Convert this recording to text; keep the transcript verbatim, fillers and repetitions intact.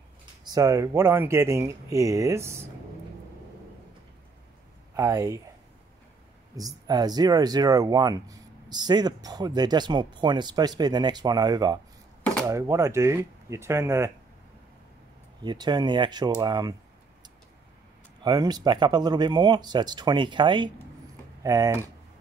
So what I'm getting is a, a zero zero one. See the, the decimal point is supposed to be the next one over. So what I do, you turn the you turn the actual um, ohms back up a little bit more, so it's twenty K, and